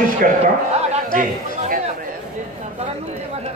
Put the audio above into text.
करता हूँ। जी।